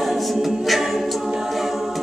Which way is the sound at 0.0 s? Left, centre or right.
Centre.